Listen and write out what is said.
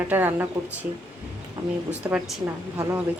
রান্না করছি, আমি বুঝতে পারছি না ভালো হবে।